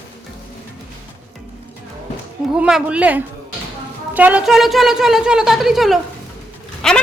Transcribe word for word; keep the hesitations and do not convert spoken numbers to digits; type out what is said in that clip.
ঘুমা বললে। চলো চলো চলো চলো চলো, তাড়াতাড়ি চলো। আমার।